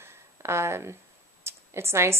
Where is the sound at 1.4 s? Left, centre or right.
Right.